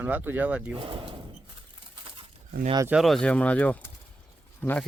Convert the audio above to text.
વાતું જવા દ્યો. અને આ ચરો છે હમણાં જો નાખી.